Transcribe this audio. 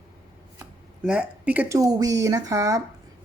และปิกาจู V นะครับ